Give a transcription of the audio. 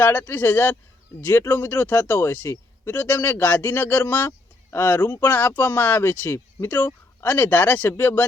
37,000 જેટલો મિત્રો થતો હોય છે. મિત્રો, તેમને ગાંધીનગરમાં રૂમ પણ આપવામાં આવે છે મિત્રો, અને ધારાસભ્ય.